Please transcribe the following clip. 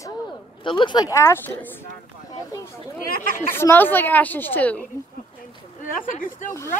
That looks like ashes. It smells like ashes too. That's like you're still gross.